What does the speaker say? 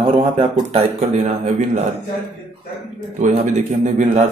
और वहाँ पे आपको टाइप कर देना है WinRAR। तो यहाँ पे देखिए हमने WinRAR।